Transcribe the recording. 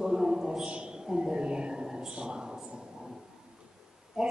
Mentes emberi életemben is találkozhattam.